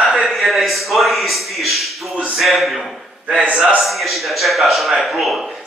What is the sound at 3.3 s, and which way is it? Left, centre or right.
Speech, right.